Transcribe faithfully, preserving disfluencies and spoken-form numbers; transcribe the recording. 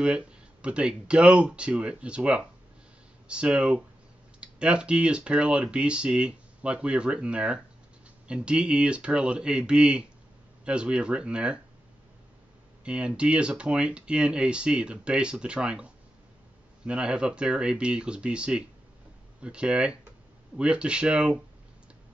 it, but they go to it as well. So F D is parallel to B C, like we have written there, and D E is parallel to A B, as we have written there. And D is a point in A C, the base of the triangle. And then I have up there A B equals B C. Okay, we have to show